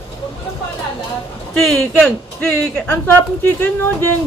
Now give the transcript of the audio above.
Chicken! Chicken! Ang sarap ng chicken, no, Jen?